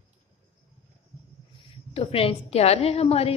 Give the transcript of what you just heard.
तो फ्रेंड्स, तैयार है हमारे।